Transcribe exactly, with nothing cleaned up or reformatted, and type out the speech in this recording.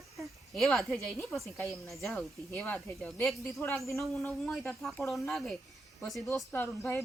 હેવા થઈ જાય નહીં પછી કાંઈ એમને જાવતી હેવા થઈ જાય. બે દી થોડાક દી નવું નવું હોય તો થાકોડો ન લાગે, પછી દોસ્તારું ને ભાઈ.